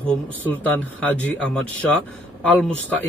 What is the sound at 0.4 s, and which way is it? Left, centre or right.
Speech, centre.